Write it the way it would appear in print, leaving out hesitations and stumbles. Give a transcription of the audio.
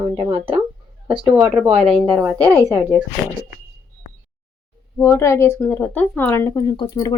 ఉంటే మాత్రం first water boil అయిన తర్వాతే రైస్ యాడ్ చేసుకోవాలి. వాటర్ యాడ్ చేసుకున్న తర్వాత కావాలంటే కొంచెం కొత్తిమీర కూడా.